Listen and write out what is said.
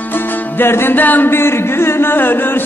Derdinden bir gün ölürsün.